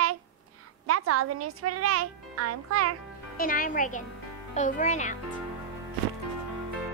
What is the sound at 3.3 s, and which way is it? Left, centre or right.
A woman's voice, left.